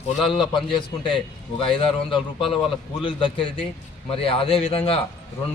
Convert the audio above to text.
పొలాల్లో పని చేసుకుంటే ఒక 500-600 రూపాయల వాళ్ళ కూలీలు దక్కేది. మరి అదేవిధంగా 2